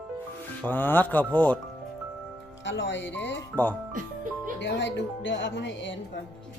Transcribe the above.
ฟาดข้าวโพด อร่อยเด้ บอก เดี๋ยวให้ดูเดี๋ยวเอามาให้แอนก่อน